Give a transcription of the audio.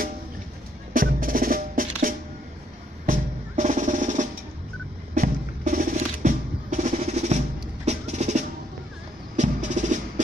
(no speech)